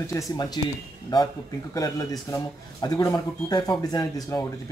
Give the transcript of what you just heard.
వచ్చేసి మంచి dark pink కలర్లో తీసుకున్నాము. అది కూడా మనకు 2 type of design తీసుకున్నాము. ఒకటి.